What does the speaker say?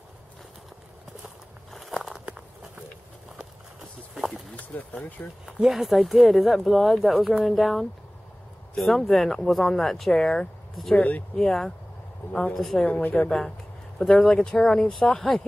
This is freaky. Did you see that furniture? Yes, I did. Is that blood that was running down? Something was on that chair. The chair, Really? Yeah. Oh my God, I'll have to show you when we go back. But there's like a chair on each side.